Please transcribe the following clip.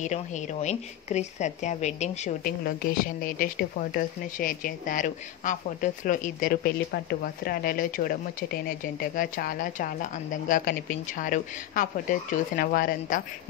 Hero heroine Krish Satya wedding shooting location latest ఫొటోస్ను share చేశారు. ఆ ఫొటోస్లో ఇద్దరు పెళ్లి పట్టు వస్త్రాలలో చూడముచ్చటైన జంటగా చాలా చాలా అందంగా కనిపించారు. ఆ ఫొటోస్ చూసిన వారంతా.